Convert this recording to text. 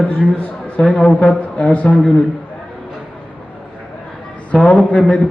Yöneticimiz Sayın Avukat Ersan Gönül, Sağlık ve